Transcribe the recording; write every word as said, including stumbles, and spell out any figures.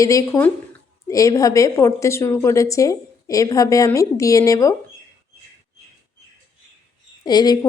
দেখুন, এইভাবে পড়তে শুরু করেছে। এভাবে আমি দিয়ে নেব। এই দেখুন।